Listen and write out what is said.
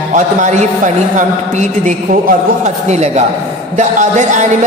और तुम्हारी ये फनी हम्प्ड पीठ देखो, और वो हंसने लगा। The other animal.